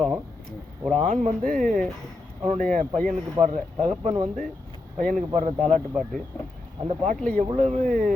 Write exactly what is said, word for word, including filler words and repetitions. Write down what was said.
ஒரு ஆண் வந்து அவனுடைய பையனுக்கு பாடுற, தகப்பன் வந்து பையனுக்கு பாடுற தாலாட்டு பாட்டு, அந்த பாட்டில் எவ்வளவு.